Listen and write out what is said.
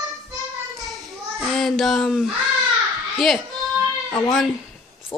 And yeah, I won.